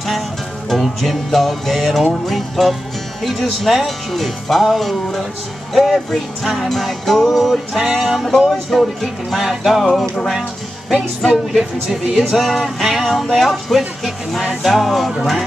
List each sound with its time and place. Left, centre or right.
0.7 s speech: centre
10.9 s speech: centre